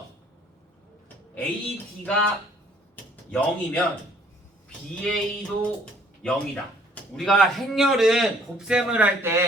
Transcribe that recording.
AD가 0이면 BA도 0이다. 우리가 행렬은 곱셈을 할 때.